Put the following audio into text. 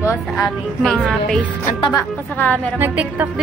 Sa aming Facebook. Mga Facebook. Ang taba ko sa camera. Nag-TikTok.